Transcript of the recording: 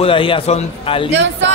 Ya son alitas.